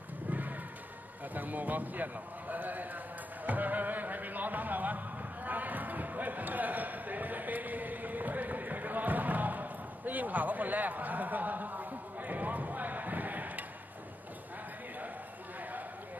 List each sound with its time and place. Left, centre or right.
0.3 s a sound: right
1.3 s a man's voice: right
3.4 s music: right